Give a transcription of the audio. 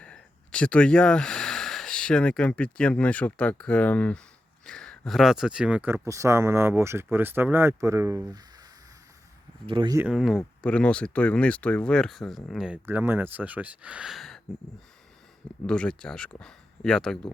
Чи то я ще не компетентний, щоб так гратися цими корпусами, треба було щось переставляти, другі, ну, переносити той вниз, той вверх. Ні, для мене це щось дуже тяжко. Я так думаю.